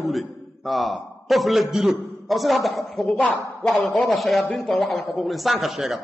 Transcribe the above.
Buu leey qof la dilo oo sida hadda xuquuqaha waxa way qolada shayaadiinta waxa way xuquuqul insaanka sheegata.